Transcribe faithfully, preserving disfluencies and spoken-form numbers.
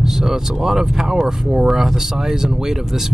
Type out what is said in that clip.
So it's a lot of power for uh, the size and weight of this